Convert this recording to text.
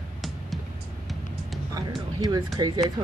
I don't know, he was crazy. I told